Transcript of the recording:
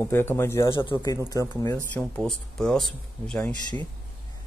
Comprei a câmara de ar, já troquei no trampo mesmo, tinha um posto próximo, já enchi.